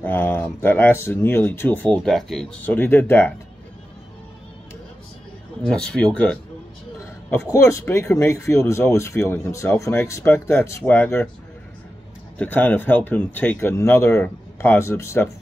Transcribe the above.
That lasted nearly 2 full decades. So they did that. Must feel good. Of course, Baker Mayfield is always feeling himself, and I expect that swagger to kind of help him take another positive step.